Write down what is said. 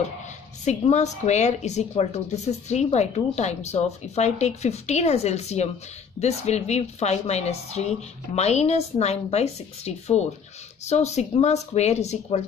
Sigma square is equal to, this is 3 by 2 times of, if I take 15 as LCM, this will be 5 minus 3 minus 9 by 64. So sigma square is equal